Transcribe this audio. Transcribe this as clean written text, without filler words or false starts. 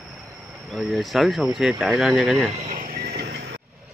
Rồi giờ sới xong xe chạy ra nha cả nhà.